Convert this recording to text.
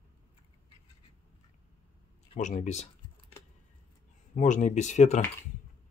Можно и без фетра.